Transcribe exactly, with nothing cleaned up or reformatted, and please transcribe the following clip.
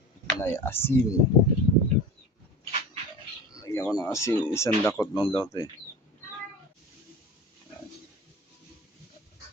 Ito na asin. Lagyan ko ng asin. Isang dakot lang daw ito eh.